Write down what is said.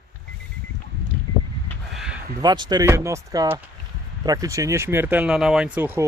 2.4 jednostka, praktycznie nieśmiertelna na łańcuchu.